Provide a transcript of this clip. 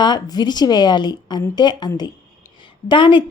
విరిచివేయాలి అంతే అంది. దాని.